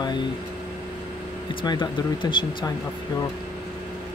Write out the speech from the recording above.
It might that the retention time of your